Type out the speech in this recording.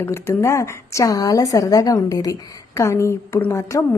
గుర్తుందా? చాలా సరదాగా ఉండేది. కానీ ఇప్పుడు మాత్రం.